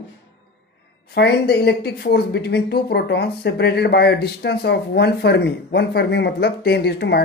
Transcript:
Find the electric force between two protons separated by a distance of 1 Fermi. 1 Fermi मतलब 10 raised to